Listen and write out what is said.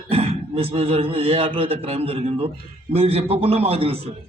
Misbehave జరిగిందో, ఏ auto అయితే crime జరిగిందో మీరు చెప్పకుండా మాకు తెలుస్తుంది.